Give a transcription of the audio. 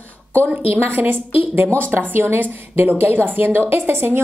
con imágenes y demostraciones de lo que ha ido haciendo este señor.